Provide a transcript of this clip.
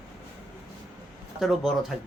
হাতেরও বড় থাকবে।